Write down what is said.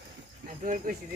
আমি তোমার কইছি।